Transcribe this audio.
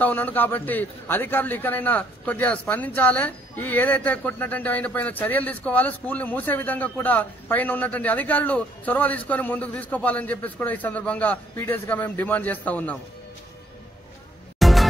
ఉన్నాను. కాబట్టి అధికారులు ఇకనైనా కొద్దిగా స్పందించాలి. ఈ ఏదైతే కొట్టినటువంటి ఆయన పైన చర్యలు తీసుకోవాలి. స్కూల్ ని మూసే విధంగా కూడా పైన ఉన్నటువంటి అధికారులు చొరవ తీసుకొని ముందుకు తీసుకోవాలని చెప్పేసి కూడా ఈ సందర్భంగా పీడిఎస్ గా మేము డిమాండ్ చేస్తా ఉన్నాము.